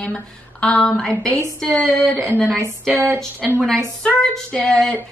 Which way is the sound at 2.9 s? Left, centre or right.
Right.